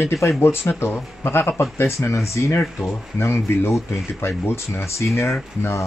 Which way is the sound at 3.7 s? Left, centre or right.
Left.